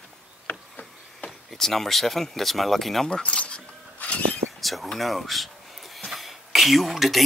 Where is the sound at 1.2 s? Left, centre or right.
Centre.